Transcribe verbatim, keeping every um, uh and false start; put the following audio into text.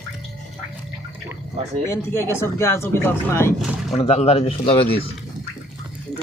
N থেকে গেছত গা চোখে দশ নাই। কোনো জাল দাঁড়িয়ে সোজা করে দিস.